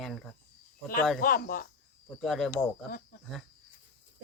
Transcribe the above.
นครับพ่อ รับ จ้อย พร้อมบ่ พ่อจ้อยได้บอกครับฮะ